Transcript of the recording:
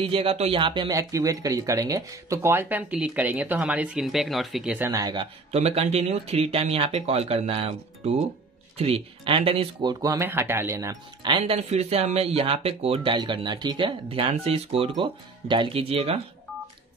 लीजिएगा तो यहाँ पे हमें एक्टिवेट करेंगे तो कॉल पे हम क्लिक करेंगे तो हमारी स्क्रीन पे एक नोटिफिकेशन आएगा। तो हमें कंटिन्यू 3 टाइम यहाँ पे कॉल करना है, 2 3, एंड then इस कोड को हमें हटा लेना एंड then फिर से हमें यहाँ पे कोड डायल करना, ठीक है। ध्यान से इस कोड को डायल कीजिएगा।